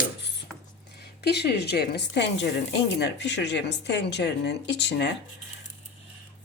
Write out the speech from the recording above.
Pişireceğimiz tencerenin, enginarı pişireceğimiz tencerenin içine.